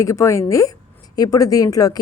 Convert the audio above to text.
దిగిపోయింది. ఇప్పుడు దీంట్లోకి